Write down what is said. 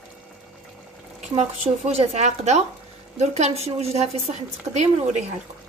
كما راكم تشوفوا جات عاقده. دركا نمشي نوجدها في صحن التقديم ونوريها لكم.